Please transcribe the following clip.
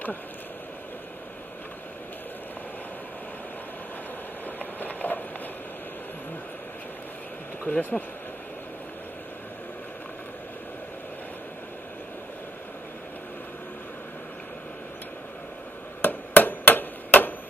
Тук е лесно.